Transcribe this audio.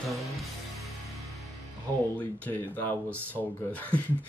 Holy gate, that was so good.